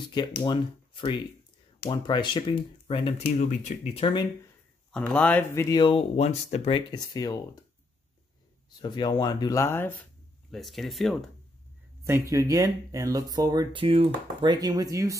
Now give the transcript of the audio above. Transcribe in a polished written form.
Get one free. One price shipping. Random teams will be determined on a live video once the break is filled. So if y'all want to do live, let's get it filled. Thank you again and look forward to breaking with you.